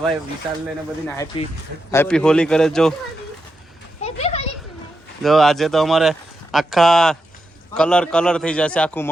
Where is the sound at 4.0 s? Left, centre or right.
Centre.